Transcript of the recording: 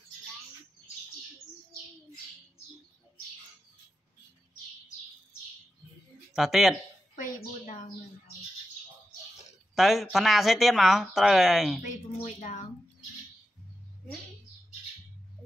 តទៀត 2 4ដងមើល ទៅផណាសេទៀតមកត្រូវហើយ 2 6ដង។